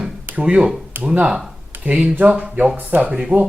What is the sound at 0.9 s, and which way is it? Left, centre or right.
Speech, right.